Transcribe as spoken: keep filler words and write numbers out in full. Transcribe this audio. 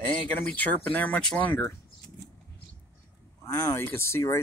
They ain't gonna be chirping there much longer. Wow, you can see right